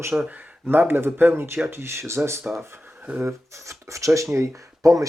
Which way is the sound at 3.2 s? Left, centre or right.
Right.